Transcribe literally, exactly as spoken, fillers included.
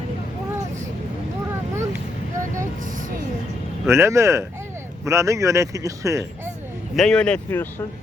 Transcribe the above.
Burası, buranın yöneticisiyim. Öyle mi? Evet, Buranın yöneticisi. Evet. Ne yönetiyorsun?